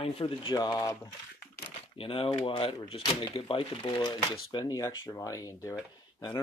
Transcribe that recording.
For the job. You know what? We're just going to bite the bullet and just spend the extra money and do it. And I don't